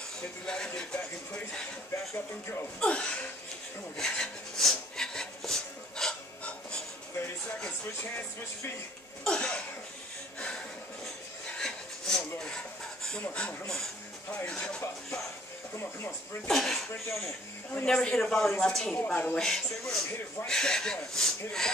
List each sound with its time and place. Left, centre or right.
0.5 s speech: centre
2.8 s speech: centre
8.0 s speech: left
9.2 s speech: centre
11.4 s a sound: centre
13.2 s speech: left
16.4 s speech: centre
17.8 s speech: centre
18.9 s speech: left
19.3 s speech: centre